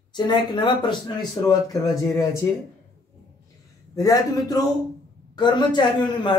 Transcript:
જેના એક નવા પ્રશ્નની શરૂઆત કરવા જઈ રહ્યા છીએ. વિદ્યાર્થી મિત્રો, કર્મચારીઓની